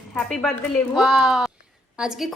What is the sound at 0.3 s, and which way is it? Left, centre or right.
A woman's voice, centre.